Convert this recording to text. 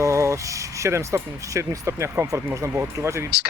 7 stopni, w 7 stopniach komfort można było odczuwać.